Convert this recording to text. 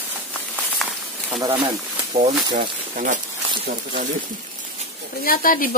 Kameramen, pohon sudah sangat besar sekali. Ternyata di